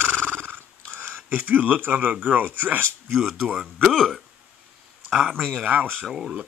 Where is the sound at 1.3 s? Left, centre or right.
Right.